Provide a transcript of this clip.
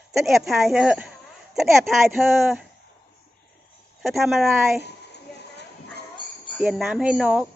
ฉันแอบถ่ายเธอ ฉันแอบถ่ายเธอ เธอทำอะไร เปลี่ยนน้ำให้นก